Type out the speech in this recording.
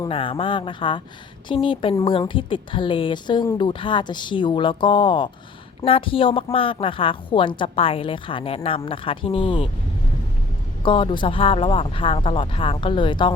หนามากนะคะ ที่นี่เป็นเมืองที่ติดทะเลซึ่งดูท่าจะชิลแล้วก็ น่าเที่ยวมากๆนะคะ ควรจะไปเลยค่ะแนะนำนะคะที่นี่ ก็ดูสภาพระหว่างทางตลอดทางก็เลยต้อง